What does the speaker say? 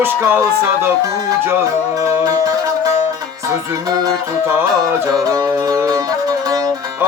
Boş kalsa da kucağım, sözümü tutacağım.